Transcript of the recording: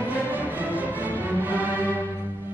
(no speech)